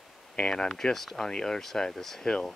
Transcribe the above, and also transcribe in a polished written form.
And I'm just on the other side of this hill.